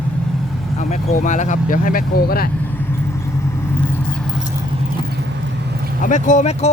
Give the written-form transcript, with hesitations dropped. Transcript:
เอาแมคโครมาแล้วครับ เดี๋ยวให้แมคโครก็ได้ เอาแมคโครแมคโคร